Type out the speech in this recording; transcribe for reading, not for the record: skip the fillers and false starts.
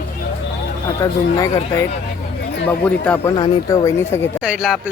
आता झूम नाही करता येत, बघू तिथं आपण. आणि इथं वहिनीचं घेतात साईडला आपल्या.